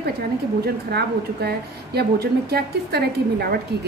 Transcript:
पहचाने कि भोजन खराब हो चुका है या भोजन में क्या किस तरह की मिलावट की गई।